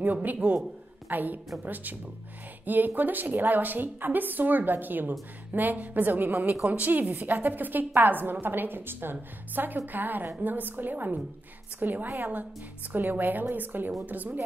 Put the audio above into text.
Me obrigou a ir pro prostíbulo. E aí, quando eu cheguei lá, eu achei absurdo aquilo, né? Mas eu me contive, até porque eu fiquei pasma, não tava nem acreditando. Só que o cara não escolheu a mim, escolheu a ela. Escolheu ela e escolheu outras mulheres.